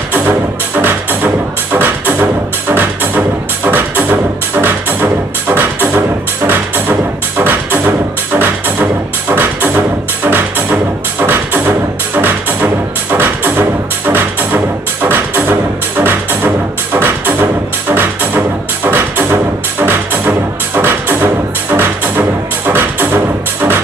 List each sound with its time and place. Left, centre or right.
0.7 s music: right